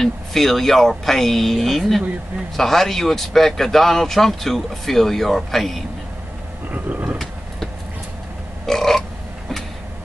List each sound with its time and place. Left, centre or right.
0.0 s speech: centre
6.7 s a sound: right
8.6 s burping: centre